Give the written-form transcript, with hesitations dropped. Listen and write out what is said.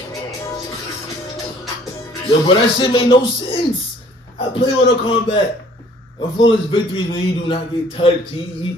Yo, bro, that shit made no sense. I play Mortal Kombat. A flawless victory is when you do not get touched.